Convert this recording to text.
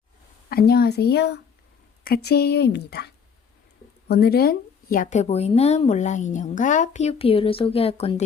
안녕하세요. 같이해요입니다. 오늘은 이 앞에 보이는 몰랑 인형과 피우피우를 소개할 건데.